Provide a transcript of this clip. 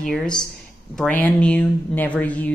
Years, brand new, never used.